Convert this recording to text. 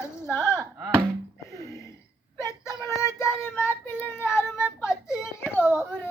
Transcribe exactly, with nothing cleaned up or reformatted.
அண்ணா, பெத்த மிளகாச்சாரி மாப்பிள்ளை யாருமே பச்சை எரிய அவரு.